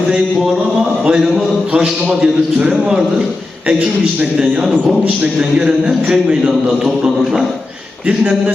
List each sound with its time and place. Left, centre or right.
1.0 s a man's voice: centre
5.4 s a man's voice: centre
8.0 s a man's voice: right